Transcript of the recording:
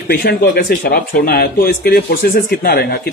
Patient को अगर से शराब छोड़ना है तो इसके लिए प्रोसेसेस कितना रहेगा?